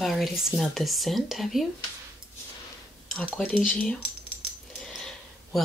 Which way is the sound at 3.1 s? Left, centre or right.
Centre.